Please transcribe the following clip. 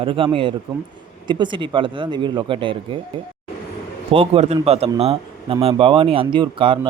அருகாமையில் இருக்கும் திப்புசெட்டிப்பாளையத்தில் தான் இந்த வீடு லொக்கேட் ஆகிருக்கு. போக்குவரத்துன்னு பார்த்தோம்னா நம்ம பவானி அந்தியூர் கார்னர்.